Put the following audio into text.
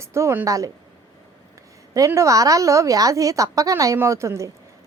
ఉండాలి. 2 వారాల్లో వ్యాధి తప్పక నయమవుతుంది.